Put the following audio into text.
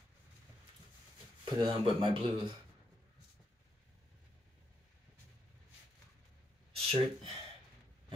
Put it on with my blue shirt.